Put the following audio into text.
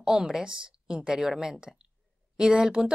hombres interiormente. Y desde el punto